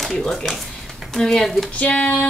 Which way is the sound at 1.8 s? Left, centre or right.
Left.